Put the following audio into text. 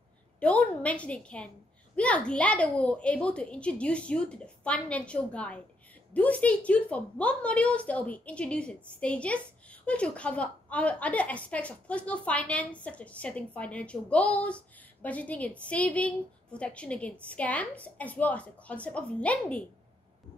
Don't mention it, Ken. We are glad that we were able to introduce you to the Financial Guide. Do stay tuned for more modules that will be introduced in stages, which will cover other aspects of personal finance such as setting financial goals, budgeting and saving, protection against scams, as well as the concept of lending.